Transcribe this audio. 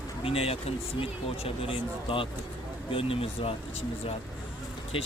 1000'e yakın simit, poğaça, böreğimizi dağıttık. Gönlümüz rahat, içimiz rahat.